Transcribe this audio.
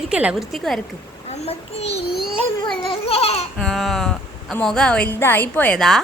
ഇരിക്കല്ല, വൃത്തിക്ക് വരക്ക്. നമുക്ക് ഇല്ല മുളല്ലേ. ആ, മുഖം വലുതായി പോയതാ.